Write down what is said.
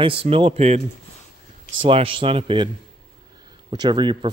Nice millipede slash centipede, whichever you prefer.